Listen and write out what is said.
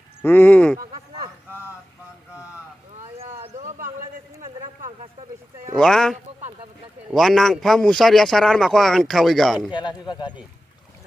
Ua nangpa musa ria sarar mako agan kawigan.